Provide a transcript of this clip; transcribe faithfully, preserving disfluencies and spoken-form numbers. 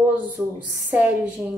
Sério, gente.